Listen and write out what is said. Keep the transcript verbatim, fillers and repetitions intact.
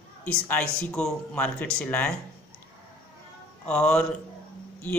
इस आईसी को मार्केट से लाएं और ये।